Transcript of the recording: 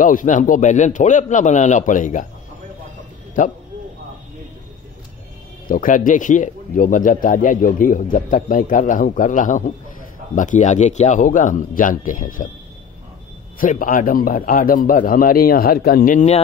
उसमें हमको बैलेंस थोड़े अपना बनाना पड़ेगा। तब तो खैर देखिए, जो मदद आ जाए, जो भी हो, जब तक मैं कर रहा हूँ कर रहा हूँ, बाकी आगे क्या होगा हम जानते हैं सब। सिर्फ आडंबर आडंबर, हमारे यहाँ हर का 99।